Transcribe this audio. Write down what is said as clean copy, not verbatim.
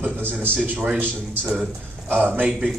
Putting us in a situation to make big